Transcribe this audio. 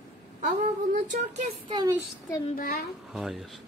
Ama bunu çok istemiştim ben. Hayır.